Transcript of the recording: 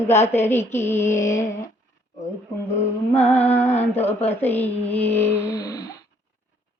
காத்தடிக்கி ஒரு குங்குமம் தோப்பசை.